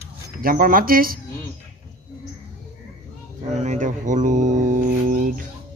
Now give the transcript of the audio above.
Jumper মারছিস? এটা হলুদ।